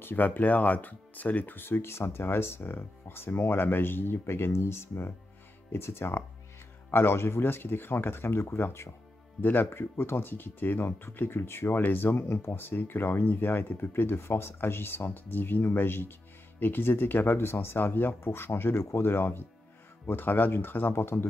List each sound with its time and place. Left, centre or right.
0.0 s speech: left
4.5 s speech: left
9.4 s speech: left
9.7 s speech: left
11.7 s speech: left
17.7 s speech: left
20.1 s speech: left